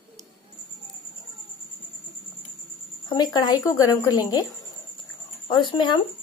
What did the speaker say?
हम एक कढ़ाई को गरम कर लेंगे और उसमें हम